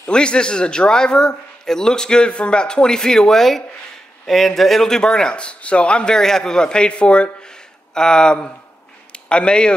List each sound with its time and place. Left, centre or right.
0.1 s a man's voice: centre